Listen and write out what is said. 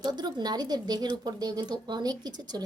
তদ্রূপ নারীদের দেহের উপর দিয়ে কিন্তু অনেক কিছু চলে।